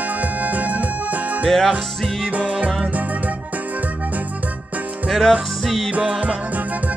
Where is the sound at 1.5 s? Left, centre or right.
Centre.